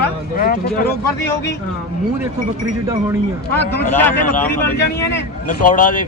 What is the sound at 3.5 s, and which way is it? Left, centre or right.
Speech, centre.